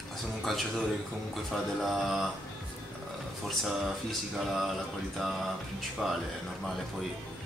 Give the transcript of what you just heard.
Sono un calciatore che comunque fa della forza fisica la qualità principale, è normale poi.